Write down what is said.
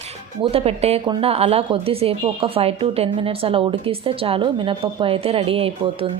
మూత పెట్టేయకుండా అలా కొద్దిసేపు ఒక 5 to 10 minutes అలా ఉడికిస్తే చాలు, మినపప్పు అయితే రెడీ అయిపోతుంది.